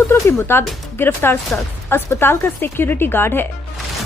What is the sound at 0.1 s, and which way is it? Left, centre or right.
Speech, left.